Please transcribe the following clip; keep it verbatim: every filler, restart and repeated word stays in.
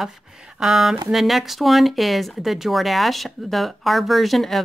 Um, the next one is the Jordache, the our version of